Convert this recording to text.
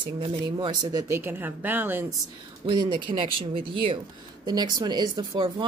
Them anymore, so that they can have balance within the connection with you. The next one is the Four of